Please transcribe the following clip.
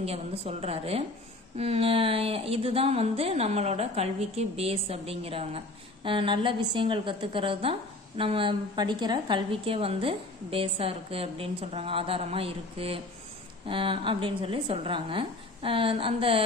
இங்கே வந்து சொல்கிறாரு. இதுதான் வந்து நம்மளோட கல்விக்கு பேஸ் அப்படிங்கிறாங்க. நல்ல விஷயங்கள் கற்றுக்கிறது தான் நம்ம படிக்கிற கல்விக்கே வந்து பேஸாக இருக்குது அப்படின்னு சொல்கிறாங்க, ஆதாரமாக இருக்குது அப்படின்னு சொல்லி சொல்கிறாங்க. அந்த.